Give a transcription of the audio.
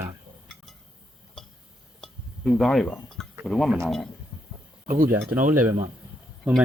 လူသားတွေပါဘယ်လိုမှမနိုင်နိုင်။ အခုဗျာကျွန်တော်တို့ level မှာ